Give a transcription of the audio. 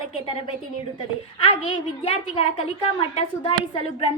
ತರಬೇತಿ ನೀಡುತ್ತದೆ. ಹಾಗೆಯೇ ವಿದ್ಯಾರ್ಥಿಗಳ ಕಲಿಕಾ ಮಟ್ಟ ಸುಧಾರಿಸಲು.